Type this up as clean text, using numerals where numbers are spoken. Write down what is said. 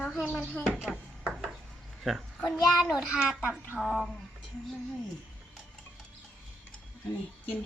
เอาให้มันแห้งก่อน ค่ะ คุณย่าหนูทาตับทอง ใช่ อันนี้กิน